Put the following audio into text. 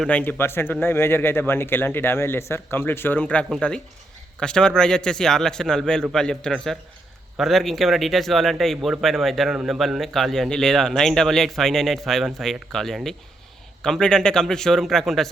90% ఉన్నాయి. మేజర్గా అయితే బండికి ఎలాంటి డ్యామేజ్ లేదు sir. Complete showroom track ఉంటుంది. కస్టమర్ ప్రైస్ వచ్చేసి 6,40,000 రూపాయలు చెప్తున్నారు సార్. ఫర్దర్కి ఇంకేమైనా డీటెయిల్స్ కావాలంటే ఈ బోర్డు పైన మా ఇద్దరు నెంబర్లు ఉన్నాయి, కాల్ చేయండి. లేదా 9885985158 కాల్ చేయండి. కంప్లీట్ అంటే complete showroom track ఉంటుంది.